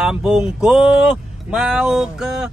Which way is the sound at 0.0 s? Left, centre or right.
Centre.